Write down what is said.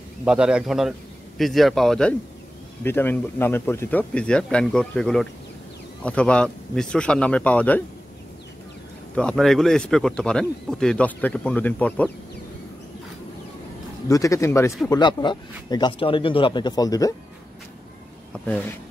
বাজারে এক ধরনের পিজিআর পাওয়া যায়, ভিটামিন নামে পরিচিত PGR, plant growth regulator অথবা মিশ্র সার নামে পাওয়া যায়। তো আপনারা এগুলো স্প্রে করতে পারেন প্রতি 10 থেকে 15 দিন পর পর, 2 থেকে 3 বার স্প্রে করলে আপনারা এই গাছটা অনেকদিন ধরে আপনাকে ফল দেবে। আপনি।